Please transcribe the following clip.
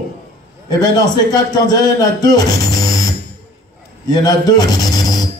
Eh bien, dans ces quatre candidats, il y en a deux. Il y en a deux.